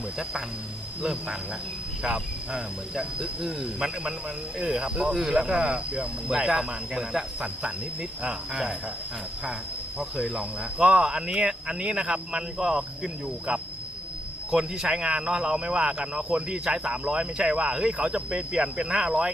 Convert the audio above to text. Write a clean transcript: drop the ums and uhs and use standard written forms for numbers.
เหมือนจะตันเริ่มตันแล้ว ครับ เหมือนจะอื้อ มันครับ อื้อๆแล้วก็ เครื่องมัน เหมือนจะ ได้ประมาณแค่นั้น เหมือนจะสั่นๆนิดๆ ใช่ครับ ถ้าเพราะเคยลองแล้ว ก็อันนี้นะครับมันก็ขึ้นอยู่กับคนที่ใช้งานเนาะเราไม่ว่ากันเนาะคนที่ใช้ 300 ไม่ใช่ว่าเฮ้ยเขาจะไปเปลี่ยนเป็น 500